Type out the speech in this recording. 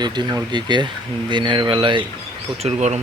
এটি মুরগিকে দিনের বেলায় প্রচুর গরম।